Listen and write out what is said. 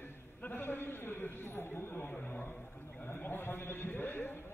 La famille de Sissoko de Valois, la grande famille.